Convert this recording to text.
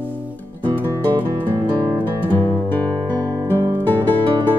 (no speech)